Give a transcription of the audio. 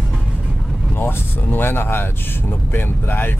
Nossa, não é na rádio, no pendrive.